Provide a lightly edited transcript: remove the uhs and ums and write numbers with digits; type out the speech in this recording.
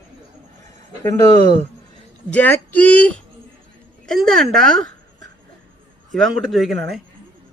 കണ്ടോ ജാക്കി, എന്താണ്ടാ ഇവാൻകുട്ടൻ ചോദിക്കണാണേ.